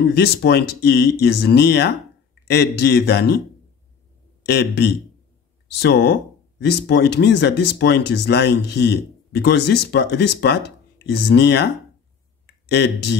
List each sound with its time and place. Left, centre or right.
0.0 s speech: left
4.5 s speech: left